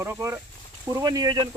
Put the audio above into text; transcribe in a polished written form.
खरोखर पूर्वनियोजन.